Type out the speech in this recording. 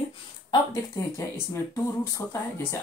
अब देखते हैं क्या इसमें टू रूट्स होता है। जैसे।